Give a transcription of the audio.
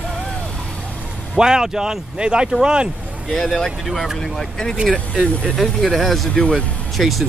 Wow, John, they like to run. Yeah, they like to do everything, like anything that has to do with chasing.